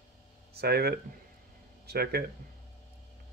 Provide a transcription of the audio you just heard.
Save it, check it.